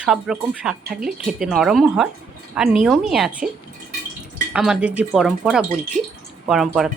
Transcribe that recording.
সব রকম শাক থাকলে খেতে নরমও হয়, আর নিয়মই আছে আমাদের যে পরম্পরা বলছি, পরম্পরা।